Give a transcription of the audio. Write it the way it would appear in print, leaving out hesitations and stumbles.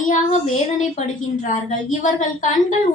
வேதனைப்படுகின்றார்கள். இவர்கள் கண்கள்.